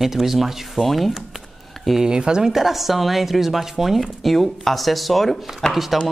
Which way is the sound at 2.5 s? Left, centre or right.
Centre.